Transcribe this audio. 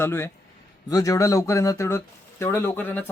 चालू आहे. जो जेवढा लवकर येणार तेवढं तेवढं लवकर त्यांना.